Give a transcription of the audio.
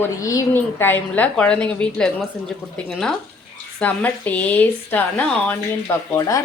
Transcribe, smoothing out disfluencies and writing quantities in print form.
ஒரு ஈவினிங் டைமில் குழந்தைங்க வீட்டில் இருக்கும்போது செஞ்சு கொடுத்தீங்கன்னா செம்ம டேஸ்டான ஆனியன் பக்கோடா.